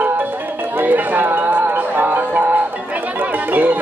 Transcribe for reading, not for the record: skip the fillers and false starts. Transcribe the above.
ทินาปะทะ ทิ